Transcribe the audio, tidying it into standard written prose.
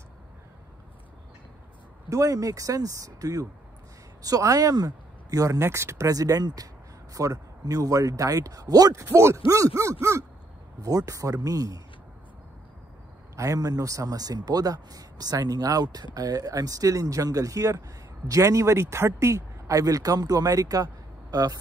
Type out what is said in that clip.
Do I make sense to you? So I am your next president for New World Diet. Vote for me. I am Nosama Simpoda, signing out. I'm still in jungle here. January 30, I will come to America.